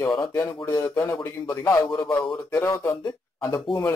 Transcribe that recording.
வரும். தேனை குடிக்கும் பாத்தீங்கன்னா அது ஒரு திரவத்தை வந்து அந்த பூ மேல.